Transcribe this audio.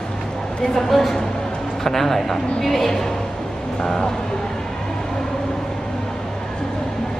เรียนซัมเมอร์ค่ะ คณะอะไรครับ BBA ค่ะ ครับ